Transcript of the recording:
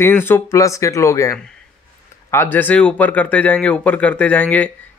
300 plus catalogue हैं। आप जैसे ही ऊपर करते जाएंगे ऊपर करते जाएंगे।